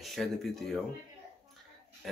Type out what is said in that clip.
Share the video.